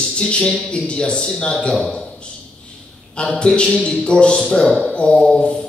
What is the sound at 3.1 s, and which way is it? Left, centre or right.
A man's voice, left.